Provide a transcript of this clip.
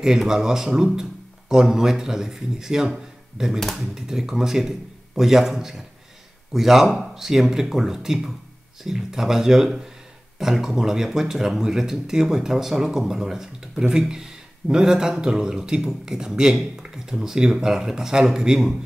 El valor absoluto con nuestra definición de menos 23,7, pues ya funciona. Cuidado siempre con los tipos. Si lo estaba yo tal como lo había puesto, era muy restrictivo, pues estaba solo con valores absolutos. Pero en fin, no era tanto lo de los tipos, que también, porque esto nos sirve para repasar lo que vimos.